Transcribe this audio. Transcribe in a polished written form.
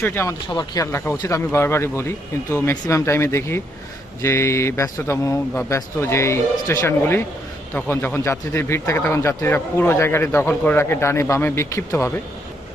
বিষয়টি আমাদের সবার খেয়াল রাখা উচিত। আমি বারবারই বলি, কিন্তু ম্যাক্সিমাম টাইমে দেখি যে ব্যস্ততম বা ব্যস্ত যেই স্টেশনগুলি, তখন যখন যাত্রীদের ভিড় থাকে তখন যাত্রীরা পুরো জায়গাটি দখল করে রাখে ডানে বামে বিক্ষিপ্তভাবে।